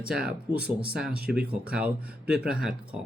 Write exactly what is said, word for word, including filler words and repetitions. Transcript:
เจ้าผู้ทรงสร้างชีวิตของเขาด้วยพระหัตถ์ของ